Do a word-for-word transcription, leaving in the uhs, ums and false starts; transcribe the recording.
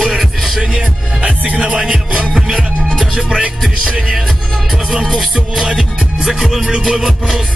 Разрешение, ассигнование, бланк номера, даже проект решения. По звонку все уладим, закроем любой вопрос.